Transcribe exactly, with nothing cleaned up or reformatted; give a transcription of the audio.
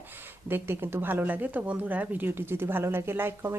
দেখতে কিন্তু ভালো লাগে। তো বন্ধুরা, ভিডিওটি যদি ভালো লাগে লাইক, কমেন্ট।